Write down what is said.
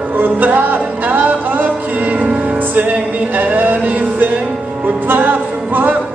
Or loud and out of key. Sing me anything, we're glad for what.